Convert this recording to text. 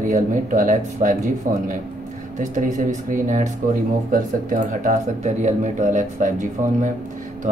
Realme 12X 5G phone में। तो इस तरीके से भी स्क्रीन एड्स को रिमूव कर सकते हैं और हटा सकते हैं Realme 12X 5G phone में। तो।